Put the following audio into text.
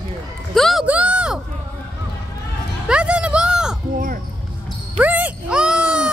Go, go! Pass on the ball! Four. Three! Oh!